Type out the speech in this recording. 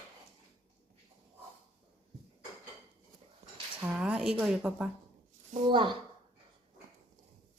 자, 이거 읽어봐. 무아.